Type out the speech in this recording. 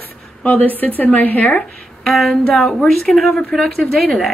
While this sits in my hair, and we're just gonna have a productive day today.